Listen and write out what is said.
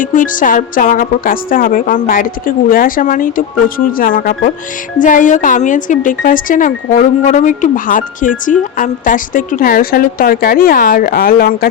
Liquid Surf জামা কাপড় কাচতে হবে, কারণ বাইরে থেকে ঘুরে আসা মানেই তো প্রচুর জামা কাপড়। যাই হোক, আমি আজকে ব্রেকফাস্টে না গরম গরম একটু ভাত খেয়েছি, আমি তার সাথে একটু ঢ্যাঁড়স আলুর তরকারি আর লঙ্কা।